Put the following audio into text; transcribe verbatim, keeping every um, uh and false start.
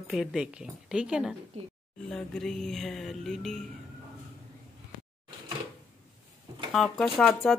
फिर देखेंगे, ठीक है ना? लग रही है L E D. आपका साथ साथ।